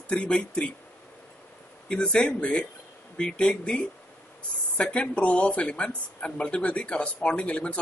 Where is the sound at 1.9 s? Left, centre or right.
Centre.